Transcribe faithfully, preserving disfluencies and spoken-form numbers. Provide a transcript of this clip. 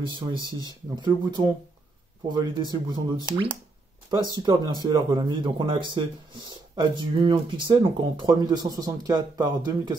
Ici. Donc le bouton pour valider, c'est le bouton d'au-dessus. Pas super bien fait l'ergonomie. Donc on a accès à du huit millions de pixels, donc en trois mille deux cent soixante-quatre par deux mille quatre cent.